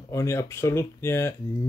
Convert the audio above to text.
Oni absolutnie